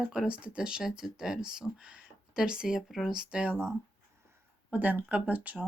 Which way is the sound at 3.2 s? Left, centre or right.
Centre.